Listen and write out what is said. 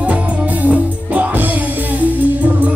Ora ngira.